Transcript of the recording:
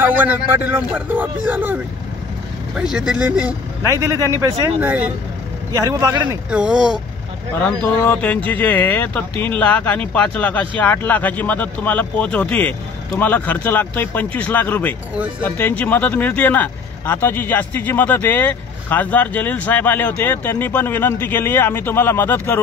आव्हानात पाटील परत वापिस आलो आम्ही, पैसे दिले नाही. नाही दिले त्यांनी पैसे? नाही. ही हरिभाऊ बागडे नाही. हो. परंतु त्यांची जे आहे तर 3 लाख आणि 5 लाख अशी 8 लाखाची मदत तुम्हाला पोहोच होतीये. तुम्हाला खर्च लागतोय 25 लाख रुपये, पण त्यांची मदत मिळते ना. आता जी जास्तीची मदत आहे, खासदार जलील साहेब आले होते, त्यांनी पण विनंती केली आम्ही तुम्हाला मदत करू.